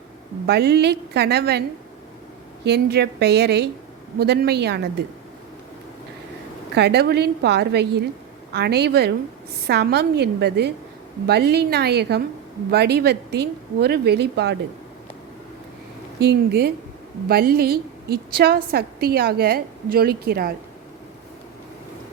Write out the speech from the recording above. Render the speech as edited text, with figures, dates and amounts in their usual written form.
வள்ளிக் கணவன் என்ற பெயரே முதன்மையானது. கடவுளின் பார்வையில் அனைவரும் சமம் என்பது வள்ளிநாயகம் வடிவத்தின் ஒரு வெளிப்பாடு. இங்கு வள்ளி இச்சா சக்தியாக ஜொலிக்கிறாள்.